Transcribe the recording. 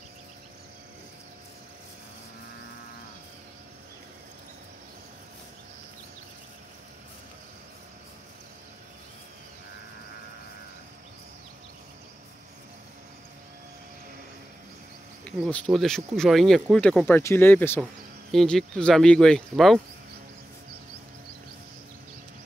Quem gostou, deixa o joinha, curta, compartilha aí, pessoal. E indique pros amigos aí, tá bom?